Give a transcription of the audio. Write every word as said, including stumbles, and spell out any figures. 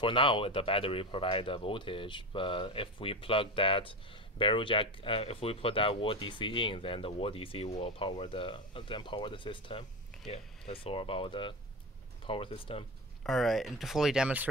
For now, the battery provides the voltage, but if we plug that barrel jack, uh, if we put that wall D C in, then the wall D C will power the then power the system. Yeah, that's all about the power system. All right, and to fully demonstrate.